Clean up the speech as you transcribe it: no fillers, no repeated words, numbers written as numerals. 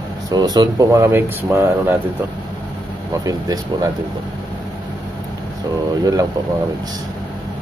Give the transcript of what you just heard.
So soon po mga kamigs, maano natin to, ma-field test po natin to. So yun lang po mga kamigs.